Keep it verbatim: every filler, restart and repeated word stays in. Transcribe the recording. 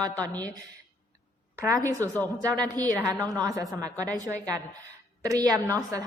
ตอนนี้ พระภิกษุสงฆ์เจ้าหน้าที่นะคะ น้องๆอาสาสมัครก็ได้ช่วยกันเตรียมเนาะสถ